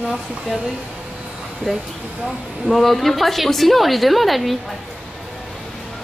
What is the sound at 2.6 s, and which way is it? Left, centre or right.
A woman's voice, centre.